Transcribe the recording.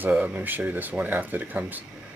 Let me show you this one app that it comes.